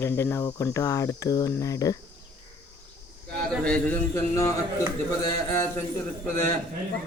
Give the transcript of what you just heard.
నవ్వుకుంటూ ఆడుతూ ఉన్నాడు. భేషజం చన్నో అస్తు ద్విపదే సంచతుష్పదే.